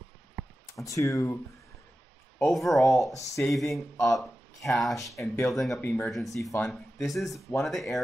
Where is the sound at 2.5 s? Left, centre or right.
Centre.